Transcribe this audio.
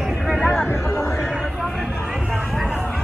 Relájate, porque.